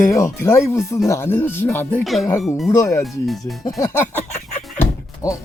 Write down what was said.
드라이브스는 안 해주시면 안 될까요? 하고 울어야지 이제. 어?